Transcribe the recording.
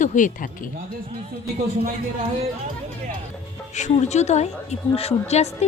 হয়ে থাকে। राजेश मिश्र जी को सुनाई दे रहा है। সূর্যোদয় এবং সূর্যাস্তের।